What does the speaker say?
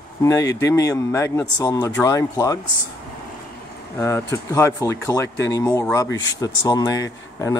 Neodymium magnets on the drain plugs to hopefully collect any more rubbish that's on there, and